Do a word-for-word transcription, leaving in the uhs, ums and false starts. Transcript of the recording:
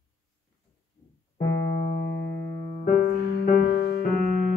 (no speech)